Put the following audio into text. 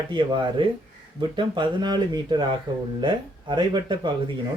காட்டியவாறு விட்டம் 14 மீட்டர் ஆக உள்ள அரைவட்ட பகுதியினுள்.